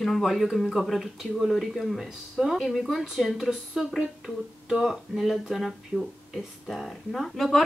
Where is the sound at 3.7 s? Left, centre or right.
Centre.